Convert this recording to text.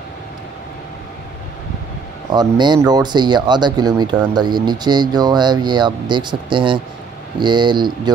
और main road से ये आधा किलोमीटर अंदर, ये नीचे जो है ये आप देख सकते हैं, ये जो।